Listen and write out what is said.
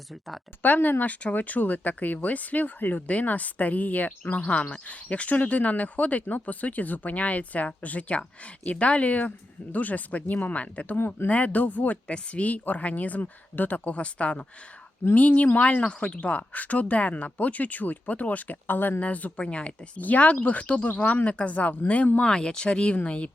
Результати. Впевнена, що ви чули такий вислів: людина старіє ногами. Якщо людина не ходить, ну, по суті, зупиняється життя. І далі дуже складні моменти. Тому не доводьте свій організм до такого стану. Мінімальна ходьба, щоденна, по чуть-чуть, потрошки, але не зупиняйтесь. Як би хто би вам не казав, немає чарівної